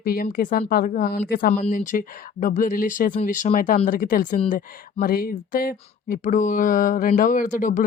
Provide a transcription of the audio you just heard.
PM Kisan పథకానికి సంబంధించి డబ్బులు రిలీజ్ చేసిన విషయం అయితే అందరికీ తెలిసిందే. మరి అయితే ఇప్పుడు రెండవ విడత డబ్బులు.